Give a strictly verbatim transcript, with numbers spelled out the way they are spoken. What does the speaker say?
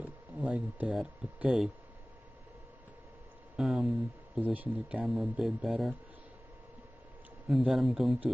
Like that. Okay. Um, position the camera a bit better, and then I'm going to